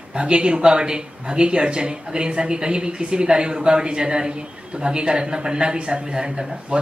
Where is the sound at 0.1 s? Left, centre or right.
Right.